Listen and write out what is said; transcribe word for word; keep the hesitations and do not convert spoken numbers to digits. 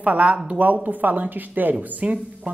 Falar do alto-falante estéreo. Sim, quando